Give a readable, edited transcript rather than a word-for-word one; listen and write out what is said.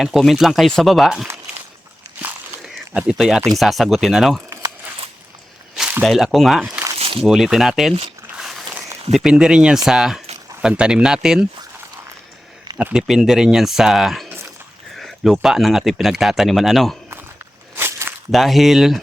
Comment lang kayo sa baba at ito'y ating sasagutin, ano. Dahil ako nga, ulitin natin, depende rin yan sa pantanim natin at depende rin yan sa lupa ng ating pinagtataniman, ano. Dahil